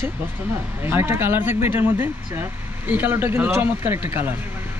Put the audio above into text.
আরেকটা কালার থাকবে এটার মধ্যে, এই কালারটা কিন্তু চমৎকার একটা কালার।